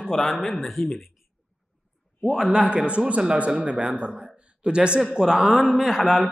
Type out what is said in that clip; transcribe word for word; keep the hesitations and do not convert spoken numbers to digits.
कुरान में नहीं मिलेंगी, वो अल्लाह के रसूल सल्लल्लाहु अलैहि वसल्लम ने बयान फरमाया। तो जैसे कुरान में हलाल।